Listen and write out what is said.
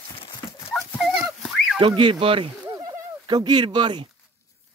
Go get it, buddy. Go get it, buddy.